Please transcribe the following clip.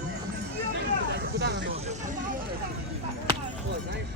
Куда на ногу?